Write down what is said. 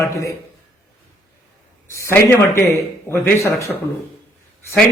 లాంటిదే. సైన్యం అంటే ఒక దేశ రక్షకులు. సైన్యం.